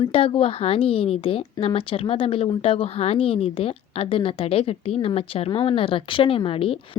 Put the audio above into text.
ಉಂಟಾಗುವ ಹಾನಿ ಏನಿದೆ, ನಮ್ಮ ಚರ್ಮದ ಮೇಲೆ ಉಂಟಾಗುವ ಹಾನಿ ಏನಿದೆ ಅದನ್ನು ತಡೆಗಟ್ಟಿ ನಮ್ಮ ಚರ್ಮವನ್ನು ರಕ್ಷಣೆ ಮಾಡಿ.